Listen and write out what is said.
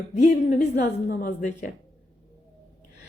Diyebilmemiz lazım namazdayken.